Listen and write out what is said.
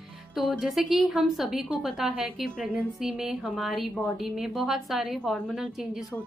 तो जैसे कि हम सभी को पता है कि प्रेगनेंसी में हमारी बॉडी में बहुत सारे हार्मोनल चेंजेस होते।